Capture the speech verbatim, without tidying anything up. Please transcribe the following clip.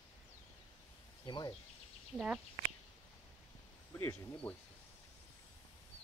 Снимаешь? Да. Ближе, не бойся.